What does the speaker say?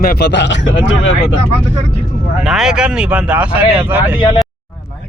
મેં પતા હજુ મેં પતા. બંધ કર જીતું. નાય કરની બંધ આસા. ગાડી હાલે.